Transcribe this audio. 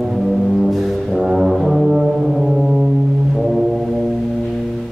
(no speech)